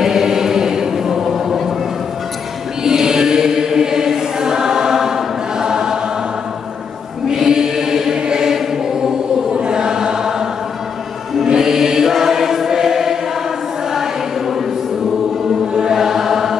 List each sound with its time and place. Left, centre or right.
0.0 s chant: centre
2.8 s chant: centre
7.3 s chant: centre
8.9 s choir: centre
9.6 s chant: right
11.4 s choir: right
15.9 s chant: centre